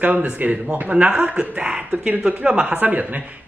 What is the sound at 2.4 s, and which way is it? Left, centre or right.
Speech, centre.